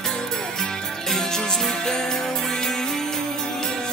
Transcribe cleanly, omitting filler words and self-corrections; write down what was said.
Angels with their wings.